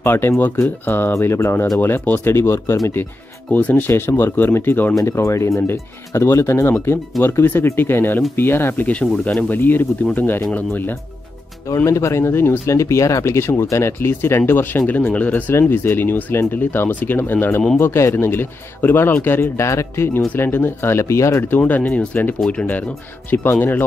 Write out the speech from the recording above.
Part time work available ആണ്. അതുപോലെ post study work permit, കോഴ്സിന് ശേഷം work permit government provide ചെയ്യുന്നുണ്ട്. അതുപോലെ തന്നെ നമുക്ക് വർക്ക് വിസ കിട്ടിക്കഴിഞ്ഞാലും PR application കൊടുക്കാനും വലിയൊരു ബുദ്ധിമുട്ടും കാര്യങ്ങളൊന്നുമില്ല. ഗവൺമെൻറ് പറയുന്നത് ന്യൂസിലാൻഡ് PR application കൊടുക്കാൻ അറ്റ്ലീസ്റ്റ് 2 വർഷമെങ്കിലും നിങ്ങൾ റെസിഡൻറ്റ് വിസയിൽ ന്യൂസിലാൻഡിൽ താമസിക്കണം എന്നാണ്. മുമ്പൊക്കെ ആയിരുന്നെങ്കിൽ ഒരുപാട് ആൾക്കാർ ഡയറക്റ്റ് ന്യൂസിലാൻഡിൽ നിന്ന് അല്ല PR എടുത്തുകൊണ്ട് തന്നെ ന്യൂസിലാൻഡിൽ പോയിട്ടുണ്ടായിരുന്നു. പക്ഷേ ഇപ്പോൾ അങ്ങനെയുള്ള